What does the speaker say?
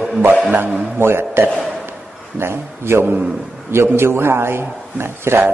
បុត្រនឹងមួយអាទិត្យណា យំយំយូរហើយណា ច្រើន។